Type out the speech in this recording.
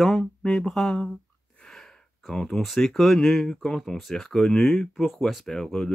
Dans mes bras. Quand on s'est connu, quand on s'est reconnu, pourquoi se perdre de